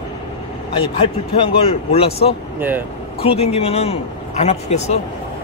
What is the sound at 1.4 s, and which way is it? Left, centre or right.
Speech, left.